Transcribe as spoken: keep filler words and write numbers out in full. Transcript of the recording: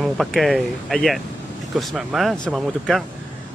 Mamu pakai ayat tikus makmal, so mamu tukar.